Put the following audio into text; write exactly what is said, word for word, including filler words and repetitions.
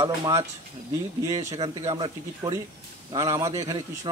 ভালো মাছ দিই, দিয়ে সেখান থেকে আমরা টিকিট করি। কারণ আমাদের এখানে কৃষ্ণ।